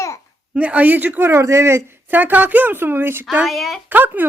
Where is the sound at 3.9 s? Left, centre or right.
Right.